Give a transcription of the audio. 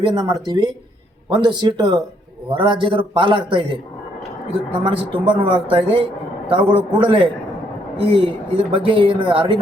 ಮಾಡ್ತೀವಿ. ಒಂದು ಸೀಟು ಹೊರ ರಾಜ್ಯದವರು ಪಾಲಾಗ್ತಾ ಇದೆ. ಇದು ನಮ್ಮ ಮನಸ್ಸಿಗೆ ತುಂಬ ನೋವಾಗ್ತಾ ಇದೆ. ತಾವುಗಳು ಕೂಡಲೇ ಇದ್ರ ಬಗ್ಗೆ ಏನು RD.